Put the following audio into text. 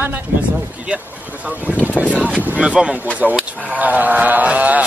Tumesahau kitu. Mmevaa manguo za watchman.